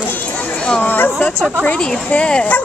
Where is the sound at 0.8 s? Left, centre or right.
Left.